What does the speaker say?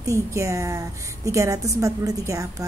3. 343 apa?